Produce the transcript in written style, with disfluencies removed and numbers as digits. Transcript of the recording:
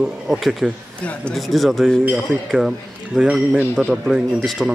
Okay. These are the, I think, the young men that are playing in this tournament.